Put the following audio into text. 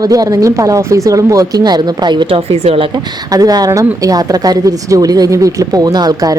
അവധിയായിരുന്നെങ്കിലും പല ഓഫീസുകളും വർക്കിംഗ് ആയിരുന്നു, പ്രൈവറ്റ് ഓഫീസുകളൊക്കെ. അത് കാരണം യാത്രക്കാർ തിരിച്ച് ജോലി കഴിഞ്ഞ് വീട്ടിൽ പോകുന്ന ആൾക്കാർ.